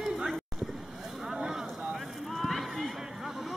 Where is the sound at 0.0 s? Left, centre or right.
Centre.